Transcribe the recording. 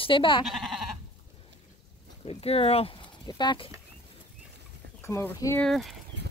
Stay back. Good girl. Get back. Come over here.